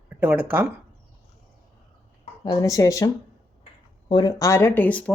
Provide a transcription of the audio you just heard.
ഇട്ട് കൊടുക്കാം. അതിനുശേഷം ഒരു അര ടീസ്പൂൺ.